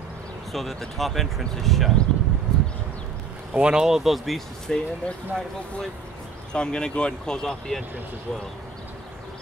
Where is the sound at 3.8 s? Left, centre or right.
Centre.